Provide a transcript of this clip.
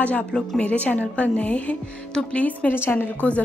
आज आप लोग मेरे चैनल पर नए हैं तो प्लीज़ मेरे चैनल को।